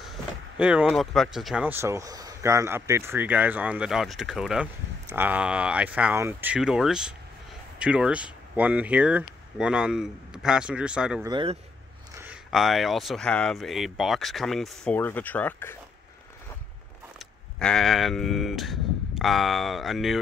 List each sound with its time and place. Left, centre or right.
0.6 s speech: centre
11.2 s speech: centre
12.2 s speech: centre
17.6 s speech: centre